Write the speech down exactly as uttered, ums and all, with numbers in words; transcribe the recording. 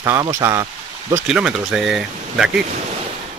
Estábamos a dos kilómetros de, de aquí.